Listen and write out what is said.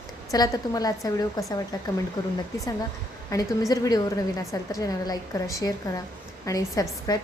चला तर तुम्हाला आजचा व्हिडिओ कसा वाटला कमेंट करून नक्की सांगा आणि तुम्ही जर व्हिडिओवर नवीन असाल तर चॅनलला लाईक करा, शेअर करा आणि सबस्क्राईब.